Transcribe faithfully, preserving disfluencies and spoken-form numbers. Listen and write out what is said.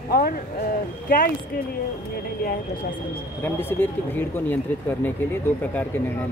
और आ, क्या इसके लिए निर्णय लिया है प्रशासन ने? रेमडेसिविर की भीड़ को नियंत्रित करने के लिए दो प्रकार के निर्णय।